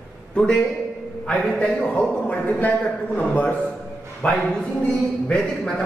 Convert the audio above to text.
Today I will tell you how to multiply the two numbers by using the Vedic mathematics.